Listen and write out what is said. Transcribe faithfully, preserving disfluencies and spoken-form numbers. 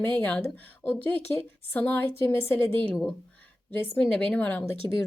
Geldim. O diyor ki sana ait bir mesele değil bu. Resminle benim aramdaki bir